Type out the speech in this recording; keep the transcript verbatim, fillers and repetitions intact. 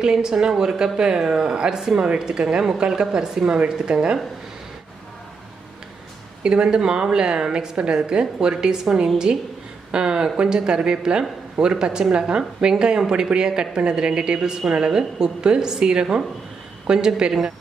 இல்லைன்னு சொன்னால் ஒரு கப்பு அரிசி மாவு எடுத்துக்கோங்க, முக்கால் கப் அரிசி மாவு எடுத்துக்கோங்க. இது வந்து மாவில் மிக்ஸ் பண்ணுறதுக்கு ஒரு டீஸ்பூன் இஞ்சி, கொஞ்சம் கருவேப்பிலை, ஒரு பச்சை மிளகாய், வெங்காயம் பொடி பொடியாக கட் பண்ணது ரெண்டு டேபிள் ஸ்பூன் அளவு, உப்பு, சீரகம், கொஞ்சம் பெருங்காயம்.